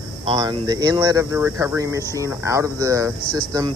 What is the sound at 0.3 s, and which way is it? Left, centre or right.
Speech, centre.